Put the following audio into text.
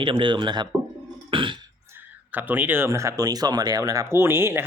นี้เดิมๆนะครับ ครับตัวนี้เดิมนะครับ ตัวนี้ซ่อมมาแล้วนะครับ คู่นี้นะครับ